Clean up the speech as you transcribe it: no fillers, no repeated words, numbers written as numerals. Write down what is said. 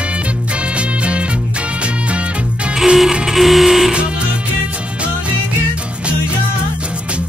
(no speech)